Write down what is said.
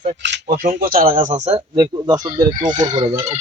অসংখ্য চারা গাছ আছে, দর্শকদের একটু উপর করে যায়।